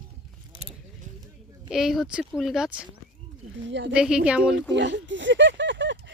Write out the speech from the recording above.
এই হচ্ছে কুল গাছ, দেখি কেমন কুল।